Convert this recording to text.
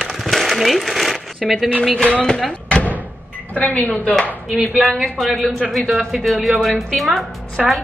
¿Veis? Se mete en el microondas. 3 minutos. Y mi plan es ponerle un chorrito de aceite de oliva por encima, sal,